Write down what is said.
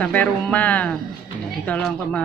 Sampai rumah ditolong.